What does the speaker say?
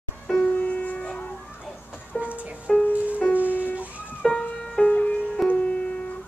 I'm terrible.